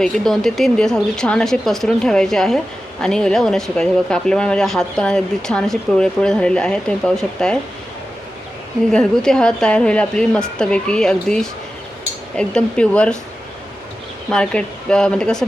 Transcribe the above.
पैकी 2 ते 3 दिवस अगदी छान असे पसरून ठेवायचे आहे आणि याला उन्हात सुकायचे. बघा, आपल्यामुळे माझ्या हात पण अगदी छान असे पिवळे पिवळे झालेले आहेत, तुम्ही पाहू शकताय. ही घरगुती हळद तयार होईल आपली मस्तपैकी, अगदी एकदम प्युअर. मार्केट म्हणजे कसं.